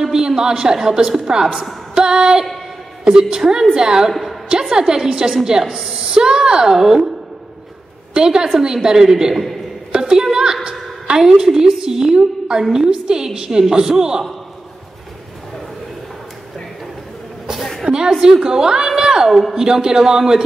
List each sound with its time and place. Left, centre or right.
0.0 s a woman's voice: centre
2.0 s music: centre
3.1 s a woman's voice: centre
4.1 s a sound: centre
4.5 s a woman's voice: centre
8.1 s a woman's voice: centre
17.9 s a woman's voice: right
18.2 s a woman's voice: centre